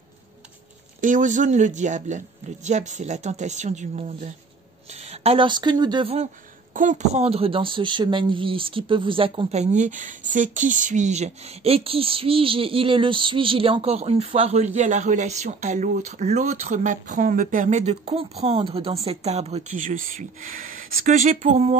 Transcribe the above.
Et ozone le diable. Le diable, c'est la tentation du monde. Alors, ce que nous devons comprendre dans ce chemin de vie, ce qui peut vous accompagner, c'est qui suis-je? Et qui suis-je? Il est le suis-je, il est encore une fois relié à la relation à l'autre. L'autre m'apprend, me permet de comprendre dans cet arbre qui je suis. Ce que j'ai pour moi,